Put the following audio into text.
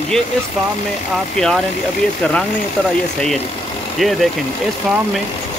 ये इस फार्म में आपके आ रहे हैं जी, अभी इसका रंग नहीं उतरा, ये सही है जी। ये देखें जी, इस फार्म में।